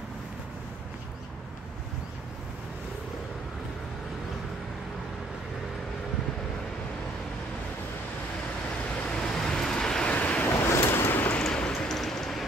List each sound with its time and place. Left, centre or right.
9.0 s vehicle: centre
10.1 s vehicle: left
10.5 s vehicle: left
11.4 s a sound: centre